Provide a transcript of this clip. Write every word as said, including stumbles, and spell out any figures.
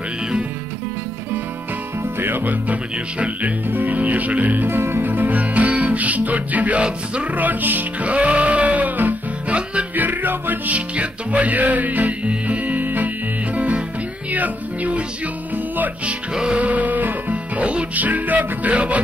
Ты об этом не жалей, не жалей, что тебе отсрочка, а на веревочке твоей нет ни узелочка. Лучше ляг ты обо